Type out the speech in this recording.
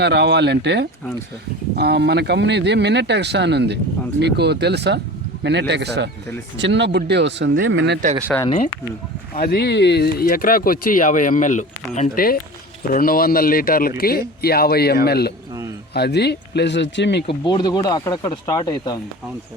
రావాలంటే అవును సార్. మన కంపెనీది మినిట్ ఎక్స్ట్రా అని ఉంది, మీకు తెలుసా? మినిట్ ఎక్స్ట్రా తెలుసు. చిన్న బుడ్డి వస్తుంది మినిట్ ఎక్స్ట్రా అని. అది ఎకరాకు వచ్చి 50 ml, అంటే 200 లీటర్లకి 50 ml. అది ప్లస్ వచ్చి మీకు బూడిద కూడా అక్కడక్కడ స్టార్ట్ అవుతుంది. అవును సార్.